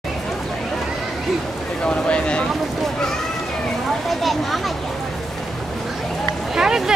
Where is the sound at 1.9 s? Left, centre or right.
Centre.